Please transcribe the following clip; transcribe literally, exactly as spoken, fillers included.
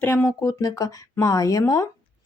прямокутника, маємо.